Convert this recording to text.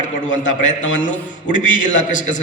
ಮಾಡಿಕೊಡುವಂಥ ಪ್ರಯತ್ನವನ್ನು ಉಡುಪಿ ಜಿಲ್ಲಾ ಕೃಷಿಕ.